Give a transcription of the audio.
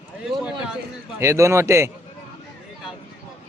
हे दोन वाटे.